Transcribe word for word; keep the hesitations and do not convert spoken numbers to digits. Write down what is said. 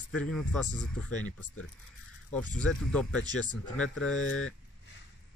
Пъстърви, но това са за трофейни пъстърви. Общо взето до пет-шест сантиметра е.